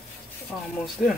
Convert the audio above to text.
Almost there.